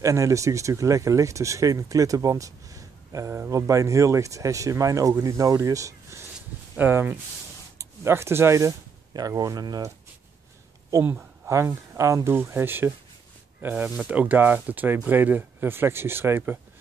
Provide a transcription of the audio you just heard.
En elastiek is natuurlijk lekker licht, dus geen klittenband. Wat bij een heel licht hesje in mijn ogen niet nodig is. De achterzijde, ja, gewoon een omhang aandoe hesje. Met ook daar de twee brede reflectiestrepen.